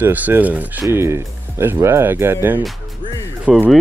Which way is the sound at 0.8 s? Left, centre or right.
Right.